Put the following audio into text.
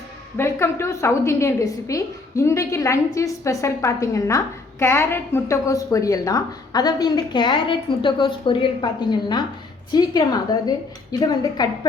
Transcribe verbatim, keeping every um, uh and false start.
Welcome to South Indian recipe. இன்றைக்கு lunch special பார்த்தீங்கன்னா carrot முட்டைக்கோஸ் பொரியல் தான். அதாவது இந்த கேரட் முட்டைக்கோஸ் பொரியல் பார்த்தீங்கன்னா சீக்கிரமாக, அதாவது இதை வந்து கட்.